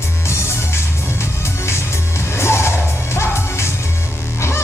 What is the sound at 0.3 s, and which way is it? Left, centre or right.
Music, left.